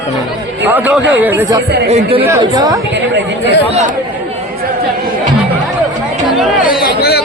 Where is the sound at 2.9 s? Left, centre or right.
Right.